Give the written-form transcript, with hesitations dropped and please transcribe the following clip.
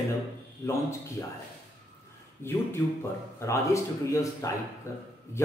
Channel launch किया है। YouTube पर राजेश ट्यूटोरियल्स टाइप कर।